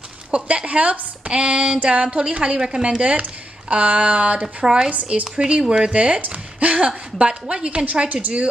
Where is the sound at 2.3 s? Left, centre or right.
Right.